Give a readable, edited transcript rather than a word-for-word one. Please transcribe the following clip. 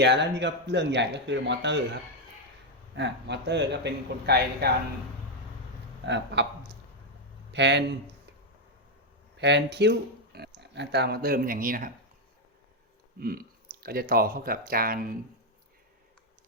ยแล้วนี่ก็เรื่องใหญ่ก็คือมอเตอร์ครับ มอเตอร์ก็เป็นกลไกในการ ปรับ pan tilt หน้าตามอเตอร์มันอย่างนี้นะครับ ก็จะต่อเข้ากับจาน